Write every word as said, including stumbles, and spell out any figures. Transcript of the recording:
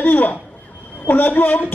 Unajua mtu.